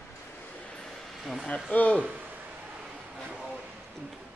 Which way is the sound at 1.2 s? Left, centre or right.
Centre.